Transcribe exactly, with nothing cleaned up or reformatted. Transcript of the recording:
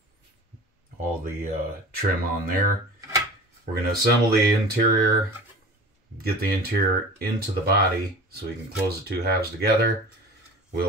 All the uh, trim on there. We're gonna assemble the interior, get the interior into the body so we can close the two halves together. We'll